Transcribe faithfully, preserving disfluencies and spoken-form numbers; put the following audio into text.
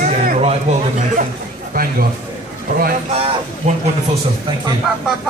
Again, all right, well done, Nathan. Bang on. All right, wonderful stuff. Thank you.